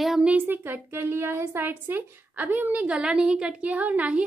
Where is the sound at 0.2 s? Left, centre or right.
Right.